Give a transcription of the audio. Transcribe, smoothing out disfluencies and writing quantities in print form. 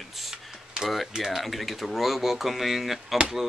But yeah, I'm gonna get the Royal Welcoming upload.